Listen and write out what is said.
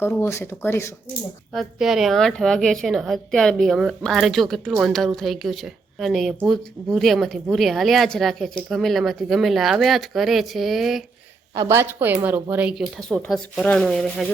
કરવું હશે તો કરીશું. અત્યારે 8 વાગે છે ને અત્યારે બી અમે બહાર જો કેટલું અંધારું થઈ ગયું છે અને એ ભૂત ભૂરિયામાંથી ભૂરિયા હાલ્યા જ રાખે છે, ગમેલામાંથી ગમેલા આવ્યા જ કરે છે. આ બાચકો એ મારો ભરાઈ ગયો, ઠસો ઠસ ભરાણો હવે.